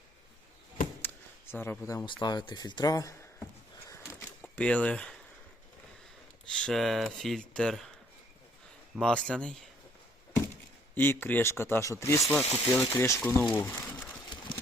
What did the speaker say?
Зараз будемо ставити фільтра. Купили ще фільтр масляний. І кришка та, що трісла, купили кришку нову.